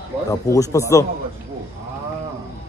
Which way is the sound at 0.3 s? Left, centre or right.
Centre.